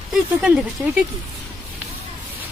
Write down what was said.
এই তো এখান দেখাচ্ছে, এটা কি?